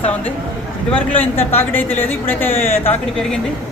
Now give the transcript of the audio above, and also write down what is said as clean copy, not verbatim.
ఉంది. ఇదివరకులో ఇంత తాకిడి అయితే లేదు, ఇప్పుడైతే తాకిడి పెరిగింది.